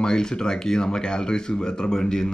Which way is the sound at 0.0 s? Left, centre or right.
Left.